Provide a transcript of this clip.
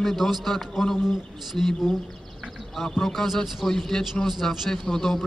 Dostat onomu slíbu a prokázat svoji vděčnost za všechno dobro.